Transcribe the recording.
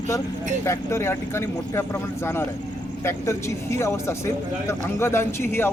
तर ट्रॅक्टर या ठिकाणी मोठ्या प्रमाणात जाणार आहे. ट्रॅक्टरची ही अवस्था असेल तर अंगदांची ही.